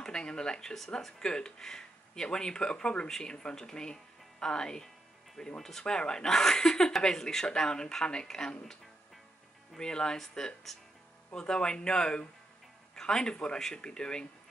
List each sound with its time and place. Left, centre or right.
0.0 s speech: centre
9.8 s speech: centre